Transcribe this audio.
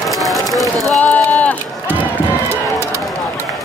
うわ。